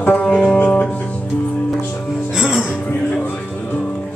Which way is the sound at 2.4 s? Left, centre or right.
Centre.